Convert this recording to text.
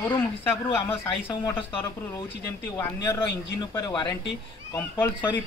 Showroom ହିସାବରୁ ଆମ Sai Sahu motors ତରଫରୁ ରହୁଛି ଯେମିତି 1 ଇୟର୍ର ଇଞ୍ଜିନ୍ ଉପରେ ୱାରେଣ୍ଟି କମ୍ପଲସରି।